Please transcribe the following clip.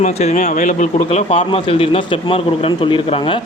Marks எதுவுமே available கொடுக்கல. Formulas எழுதியிருந்தால் step mark கொடுக்குறேன்னு சொல்லியிருக்காங்க.